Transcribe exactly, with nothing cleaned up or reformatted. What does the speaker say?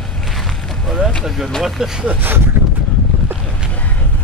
Well, that's a good one.